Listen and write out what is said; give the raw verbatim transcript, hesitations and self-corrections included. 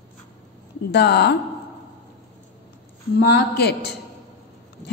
The market.